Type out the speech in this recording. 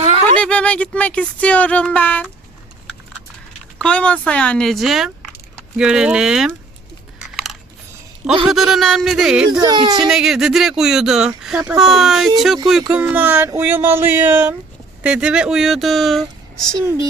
Kulübeme gitmek istiyorum ben. Koy masaya anneciğim. Görelim. O kadar önemli değil. İçine girdi, direkt uyudu. Ay, çok uykum var. Uyumalıyım dedi ve uyudu. Şimdi.